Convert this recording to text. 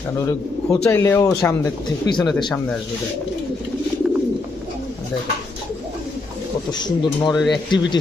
কারণ ওর খোঁচাইলেও সামনে থেকে পিছনে থেকে সামনে আসবে। দেখেন কত সুন্দর নরের অ্যাক্টিভিটি।